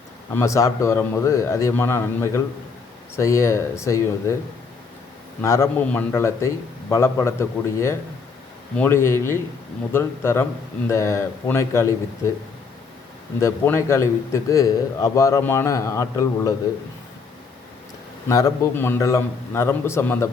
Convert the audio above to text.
நம்ம சாப்பிட்டு வரும்போது அதிகமான நன்மைகள் செய்வது. நரம்பு மண்டலத்தை பலப்படுத்தக்கூடிய மூலிகைகளில் முதல் தரம் இந்த பூனைக்காளி வித்து. இந்த பூனைக்காளி வித்துக்கு அபாரமான ஆற்றல் உள்ளது. நரம்பு மண்டலம், நரம்பு சம்மந்த.